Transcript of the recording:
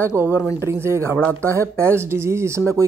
Over wintering से घबराता है। पेस्ट डिजीज, इसमें कोई